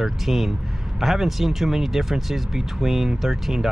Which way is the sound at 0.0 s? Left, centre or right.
Centre.